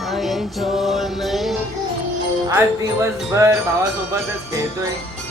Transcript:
आज दिवसभर भावासोबतच खेळतोय.